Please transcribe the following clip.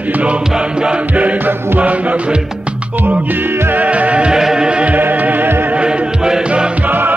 Ilonganga ngeka kuwanga kwe. Ogie.